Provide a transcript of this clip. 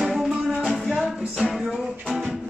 Un manantial que se abrió.